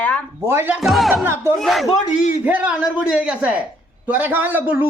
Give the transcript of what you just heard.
Broiler খাওয়াতাম না, তোর যে বডি ফের আনার বডি হয়ে গেছে, তোরে খাওয়ান লাগবো।